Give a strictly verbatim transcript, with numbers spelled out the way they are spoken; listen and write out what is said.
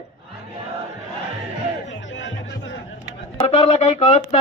सरकारला काही कळत नाही.